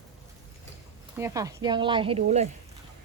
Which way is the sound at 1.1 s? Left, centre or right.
Centre.